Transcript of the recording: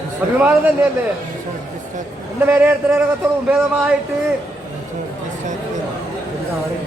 അഭിമാനം തന്നെയല്ലേ? എന്റെ മേലെ ഭേദമായിട്ട്. എന്താണ്?